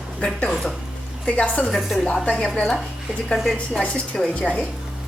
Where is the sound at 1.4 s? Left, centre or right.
Left.